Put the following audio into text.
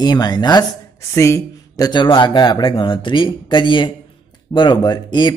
A minus C. તો ચલો, આગળ આપણે ગણતરી કરીએ, બરોબર? એ.